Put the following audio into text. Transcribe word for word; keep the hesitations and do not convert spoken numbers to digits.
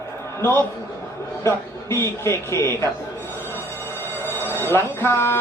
นบ บี เค เค ครับ หลังคา